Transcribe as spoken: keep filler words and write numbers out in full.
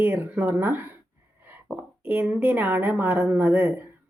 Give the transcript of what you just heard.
എന്ന് പറഞ്ഞാൽ എന്തിനാണ് മറന്നത്?